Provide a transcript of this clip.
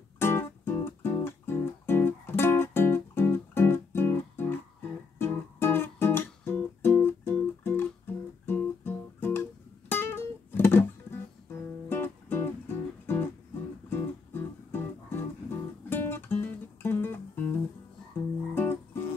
(no speech)